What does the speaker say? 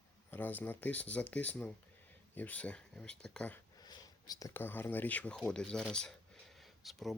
Раз затиснув і все. І ось така гарна річ виходить. Зараз спробую.